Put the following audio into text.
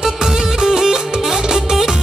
(no speech)